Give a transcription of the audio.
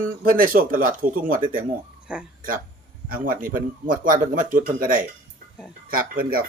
เพิ่นได้โชคตลอดถูกทุกงวดได้แตงโม ค่ะ ครับงวดนี้เพิ่นงวดก่อนเพิ่นก็มาจุดเพิ่นก็ได้ ค่ะ ครับเพิ่นก็